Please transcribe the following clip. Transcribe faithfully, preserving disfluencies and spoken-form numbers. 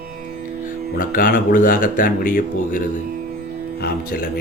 உனக்கான பொழுதாகத்தான் விடியப் போகிறது. ஆம் செல்லமே.